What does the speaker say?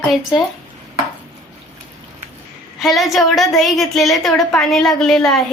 टाकायचं. ह्याला जेवढं दही घेतलेलं आहे तेवढं पाणी लागलेलं आहे.